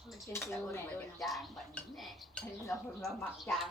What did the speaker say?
มันเป็นฝีมือแม่ด้วยนะ จางบัดนี้แน่เราเพิ่นว่ามักจาง